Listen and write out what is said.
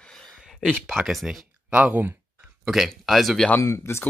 Ich pack es nicht. Warum? Okay, also wir haben das